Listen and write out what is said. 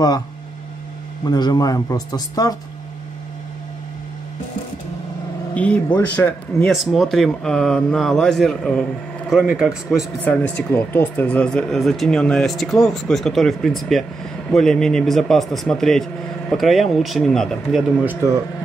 Мы нажимаем просто старт. И больше не смотрим на лазер, кроме как сквозь специальное стекло. Толстое затененное стекло, сквозь которое, в принципе, более-менее безопасно смотреть. По краям лучше не надо. Я думаю, что